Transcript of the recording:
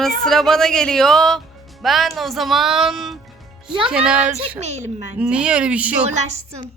Sıra bana geliyor. Ben o zaman Yanlardan kenar çekmeyelim bence. Niye öyle bir şey yok? Zorlaşsın.